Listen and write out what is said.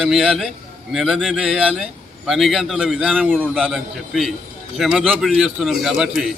ఇవ్వాలి, నెల నెల వేయాలి, పని గంటల విధానం కూడా ఉండాలని చెప్పి శ్రమ దోపిడీ చేస్తున్నారు. కాబట్టి.